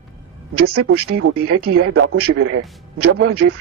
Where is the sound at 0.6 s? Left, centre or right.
Right.